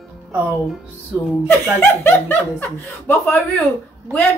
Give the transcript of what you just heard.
Oh, so you can't see the weaknesses. But for real, where